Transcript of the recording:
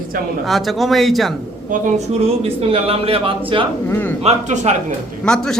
আচ্ছা, কমাই চান। প্রথম শুরু বিসমিল্লাহ নাম লিয়া বাচ্চা, মাত্র 3500 টাকা। মাত্র।